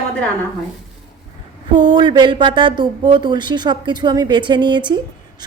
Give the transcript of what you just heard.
আমাদের আনা হয়। ফুল, বেলপাতা, দুব্ব, তুলসী সব কিছু আমি বেছে নিয়েছি।